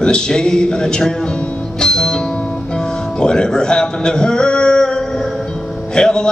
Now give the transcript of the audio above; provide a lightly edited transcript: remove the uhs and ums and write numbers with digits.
With a shave and a trim. Whatever happened to her? Hell, the